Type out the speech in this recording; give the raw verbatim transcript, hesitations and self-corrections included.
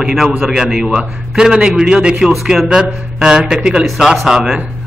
महीना गुजर गया, नहीं हुआ। फिर मैंने एक वीडियो देखी, उसके अंदर टेक्निकल इसरार साहब हैं।